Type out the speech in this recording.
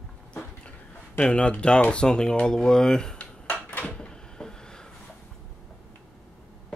Maybe not dial something all the way.